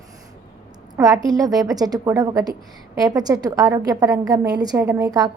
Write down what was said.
వాటిల్లో వేప చెట్టు కూడా ఒకటి. వేప చెట్టు ఆరోగ్యపరంగా మేలు చేయడమే కాకుండా.